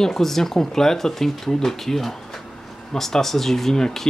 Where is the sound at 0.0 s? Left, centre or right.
Centre.